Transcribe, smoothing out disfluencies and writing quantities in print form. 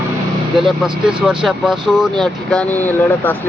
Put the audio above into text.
गेल्या 35 वर्षापासून या ठिकाणी लढत असले.